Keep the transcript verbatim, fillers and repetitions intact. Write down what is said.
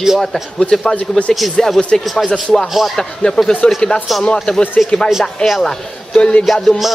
Idiota, você faz o que você quiser, você que faz a sua rota. Não é professor que dá sua nota, você que vai dar ela. Tô ligado, mano.